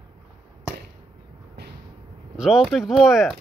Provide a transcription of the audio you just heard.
Желтых двое.